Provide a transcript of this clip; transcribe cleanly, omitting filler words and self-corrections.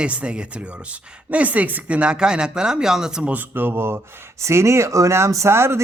Nesne getiriyoruz. Nesne eksikliğinden kaynaklanan bir anlatım bozukluğu bu. Seni önemser.